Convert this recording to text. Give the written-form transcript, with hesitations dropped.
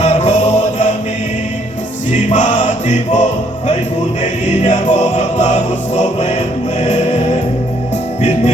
Народами всіма Бог, хай буде ім'я Бога благословенне.